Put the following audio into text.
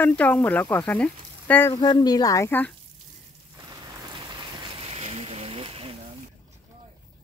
พิ่นจองหมดแล้วก่อนค่ะเนี่ยแต่เพิ่นมีหลายค่ะ ตอนนี้กำลังรดให้น้ำ